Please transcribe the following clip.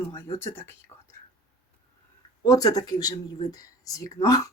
Оце такий кадр. Оце такий вже мій вид з вікна.